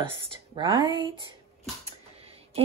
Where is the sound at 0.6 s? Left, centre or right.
Centre.